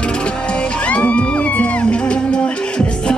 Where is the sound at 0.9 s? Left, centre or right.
Left.